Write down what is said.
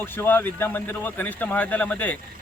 लोकसेवा विद्या मंदिर व कनिष्ठ महाविद्यालयामध्ये.